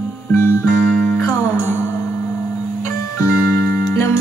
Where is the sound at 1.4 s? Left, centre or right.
Left.